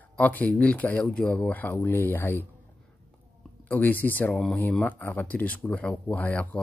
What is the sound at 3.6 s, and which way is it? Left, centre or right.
Speech, left.